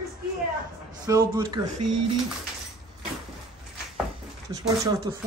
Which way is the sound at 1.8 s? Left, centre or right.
Right.